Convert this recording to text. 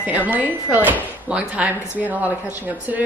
Family for like a long time because we had a lot of catching up to do.